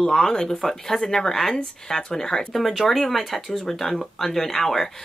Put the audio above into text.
Long, like before, because it never ends, that's when it hurts. The majority of my tattoos were done under an hour.